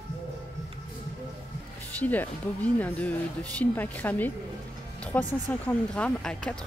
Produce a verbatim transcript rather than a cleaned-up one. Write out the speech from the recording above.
Fil bobine de, de fil macramé, trois cent cinquante grammes à quatre.